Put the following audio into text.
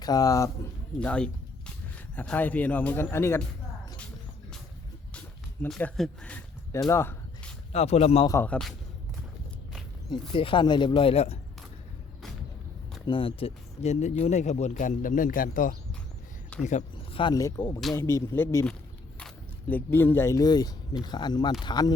ครับเดี๋ยวเอาอีก ไพ่พี่น้องเหมือนกัน อันนี้กัน มันก็ เดี๋ยวรอผู้รับเหมาเขาครับ นี่เทข้านไว้เรียบร้อยแล้ว น่าจะยังอยู่ในกระบวนการดำเนินการต่อ นี่ครับข้านเหล็กโอ้บักใหญ่บีมเหล็กบีม เหล็กบีมใหญ่เลยเป็นคานมาตรฐาน。